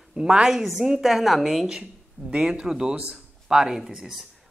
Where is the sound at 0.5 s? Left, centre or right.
Centre.